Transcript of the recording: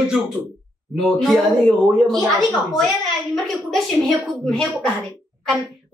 Joogto. No, kii adiga hooyo. Kii adiga hooyadaadii markay ku dhashay maxay ku dhahday kan?